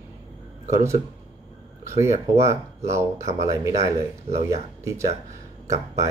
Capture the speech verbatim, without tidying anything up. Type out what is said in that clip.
ก็รู้สึก เครียดเพราะว่าเราทำอะไรไม่ได้เลยเราอยากที่จะกลับไป